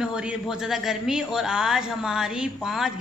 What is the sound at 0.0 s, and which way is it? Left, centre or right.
A man's voice, centre.